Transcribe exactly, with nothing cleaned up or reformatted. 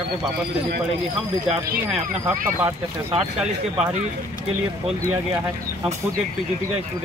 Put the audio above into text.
को वापस लेनी पड़ेगी। हम विद्यार्थी हैं, अपना हक का बात करते हैं। साठ चालीस के बाहरी के लिए खोल दिया गया है। हम खुद एक P G T का स्टूडेंट।